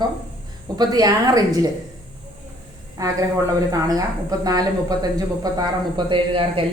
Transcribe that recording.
അപ്പം 36 ഇഞ്ചിൽ ആഗ്രഹമുള്ളവർ കാണുക. 34, 35, 36, 37കാർക്ക്.